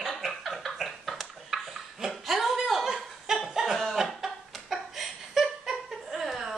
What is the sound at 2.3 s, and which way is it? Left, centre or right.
Chuckle, centre.